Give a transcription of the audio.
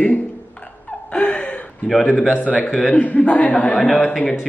You know, I did the best that I could. I know a thing or two.